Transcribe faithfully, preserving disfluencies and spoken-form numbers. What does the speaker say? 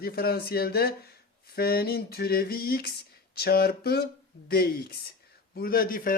Diferansiyelde f'nin türevi x çarpı dx. Burada diferansiyel.